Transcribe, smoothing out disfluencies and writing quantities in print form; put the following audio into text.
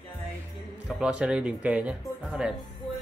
Cặp loa series liền kề nhé, rất là đẹp.